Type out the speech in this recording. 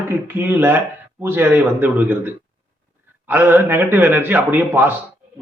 கீழே பூஜை அறை வந்து விடுகிறது. அதாவது நெகட்டிவ் எனர்ஜி அப்படியே பாஸ்.